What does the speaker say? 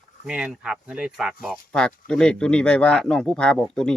แม่นครับก็เลยฝากบอก ฝากตัวเลขตัวนี้ไว้ว่าน้องภูผาบอกตัวนี้